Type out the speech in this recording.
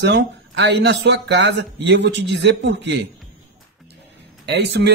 Aí na sua casa e eu vou te dizer por quê. É isso mesmo.